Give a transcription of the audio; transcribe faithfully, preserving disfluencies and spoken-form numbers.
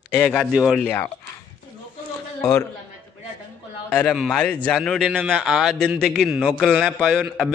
एक आधी और ले आओ। लोकल लोकल और बोला मैं तो बढ़िया ढंग को लाओ। अरे मारी जानवड़ी ने मैं आज दिन तक की नौकल न पायो। अब।